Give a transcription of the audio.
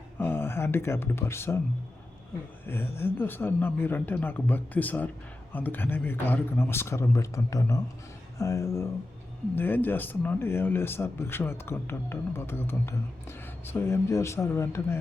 Handicapped person. ఏందో sir, మీరంటే నాకు భక్తి సార్, అందుకనే మీ కారుకు నమస్కారం పెడుతుంటాను. ఏం చేస్తున్నాను అంటే, ఏం లేదు సార్, భిక్షం ఎత్తుకుంటుంటాను, బతుకుతుంటాను. సో ఎంజిఆర్ సార్ వెంటనే.